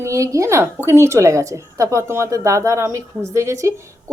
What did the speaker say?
নিয়ে গিয়ে না ওকে নিয়ে চলে গেছে। তারপর তোমাদের দাদার আমি খুঁজতে গেছি।